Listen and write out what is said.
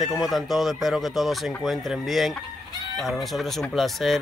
¿Cómo están todos? Espero que todos se encuentren bien. Para nosotros es un placer.